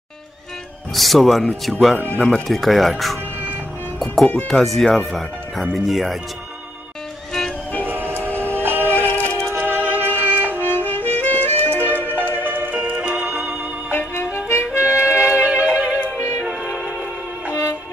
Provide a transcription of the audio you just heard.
Sobanukirwa n'amateka yacu, kuko utazi iyo ava ntamenya iyo ajya.